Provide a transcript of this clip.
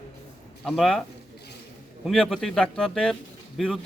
আমরা হোমিওপ্যাথিক ডাক্তারদের বিরুদ্ধে।